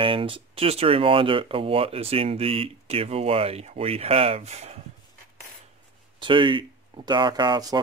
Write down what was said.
And just a reminder of what is in the giveaway. We have two Dark Arts.